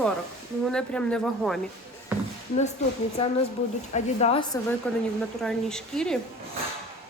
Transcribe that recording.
40. Ну, вони прям невагомі. Наступні це у нас будуть Adidas, виконані в натуральній шкірі.